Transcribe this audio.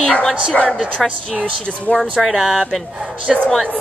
Once she learned to trust you, she just warms right up and she just wants